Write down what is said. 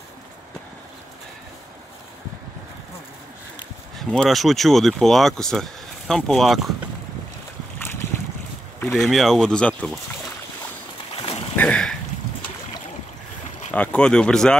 Moraš ući u vodu i polako sad. Samo polako. Idem ja u vodu za tobom. Ako ode ubrzanje.